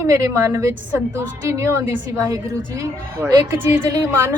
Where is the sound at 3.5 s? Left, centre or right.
Right.